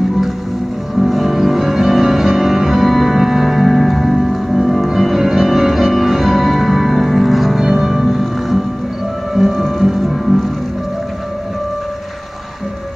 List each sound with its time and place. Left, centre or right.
0.9 s music: centre